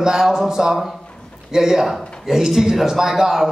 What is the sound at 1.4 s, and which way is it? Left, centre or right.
Speech, centre.